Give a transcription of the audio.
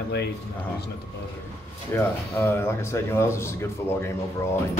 Late and losing at the buzzer. Yeah, like I said, that was just a good football game overall.